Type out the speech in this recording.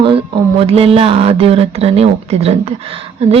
ಮೊದಲೆಲ್ಲ ಆ ದೇವ್ರ ಹತ್ರನೇ ಹೋಗ್ತಿದ್ರಂತೆ. ಅಂದರೆ.